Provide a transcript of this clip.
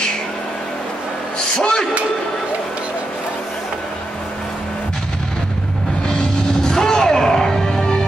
そい。